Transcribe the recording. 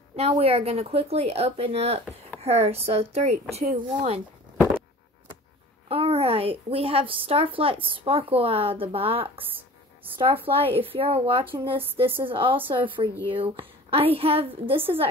Now we are going to quickly open up her. So 3, 2, 1. Alright, we have Starflight Sparkle out of the box. Starflight, if you're watching this, this is also for you. This is